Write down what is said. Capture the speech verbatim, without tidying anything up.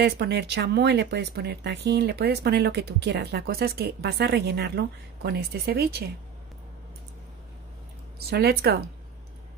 Puedes poner chamoy, le puedes poner tajín, le puedes poner lo que tú quieras. La cosa es que vas a rellenarlo con este ceviche. So let's go.